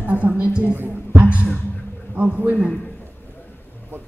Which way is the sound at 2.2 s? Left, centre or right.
Right.